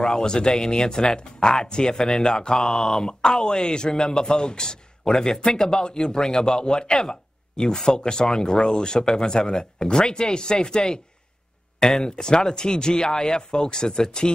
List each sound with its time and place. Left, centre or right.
0.2 s speech: left
2.0 s speech: centre
2.3 s speech: left
2.6 s speech: centre
3.1 s speech: left
5.1 s speech: centre
6.2 s speech: centre
11.8 s speech: left